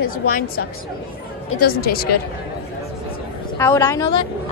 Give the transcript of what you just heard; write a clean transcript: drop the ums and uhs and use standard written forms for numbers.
Because wine sucks. It doesn't taste good. How would I know that?